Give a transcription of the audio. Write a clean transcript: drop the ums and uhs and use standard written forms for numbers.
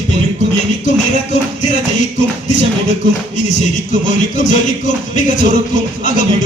പെരുക്കും എനിക്കും നിറക്കും തിറജയിക്കും ദിശമെടുക്കും ഇനി ശരിക്കും ഒരുക്കും ജ്വലിക്കും മികച്ചൊറുക്കും അകമിടുക്കും.